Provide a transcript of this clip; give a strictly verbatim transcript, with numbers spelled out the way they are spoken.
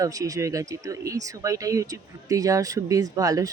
শেষ হয়ে গেছে। তো এই সময়টাই হচ্ছে ঘুরতে যাওয়ার বেশ ভালো।